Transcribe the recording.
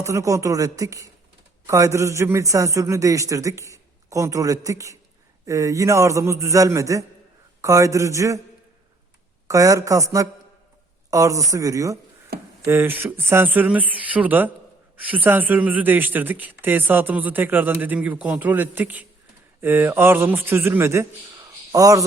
Kontrol ettik. Kaydırıcı mil sensörünü değiştirdik. Kontrol ettik. Yine arızamız düzelmedi. Kaydırıcı kayar kasnak arızası veriyor. Şu sensörümüz şurada. Şu sensörümüzü değiştirdik. Tesisatımızı tekrardan dediğim gibi kontrol ettik. Arızamız çözülmedi. Arıza